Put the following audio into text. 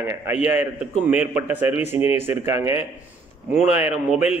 5000க்கும் மேற்பட்ட service engineers இருக்காங்க. 3000 mobile.